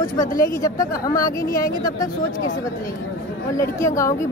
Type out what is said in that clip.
सोच बदलेगी, जब तक हम आगे नहीं आएंगे तब तक सोच कैसे बदलेगी। और लड़कियां गांव की।